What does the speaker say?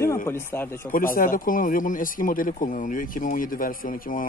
Değil mi polislerde çok fazla? Polislerde kullanılıyor. Bunun eski modeli kullanılıyor. 2017 versiyonu, 2016.